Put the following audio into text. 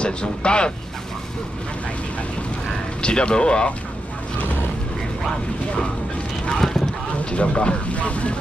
神书，加一粒就好啊，一粒加。